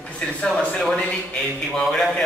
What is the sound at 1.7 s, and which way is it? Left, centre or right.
Speech, centre.